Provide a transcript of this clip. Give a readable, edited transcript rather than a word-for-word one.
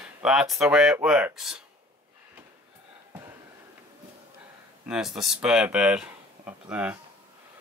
That's the way it works. And there's the spare bed up there.